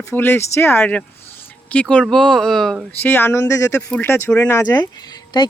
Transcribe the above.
ফুল এসছে, আর কি করব, সেই আনন্দে যাতে ফুলটা ঝরে না যায় তাই।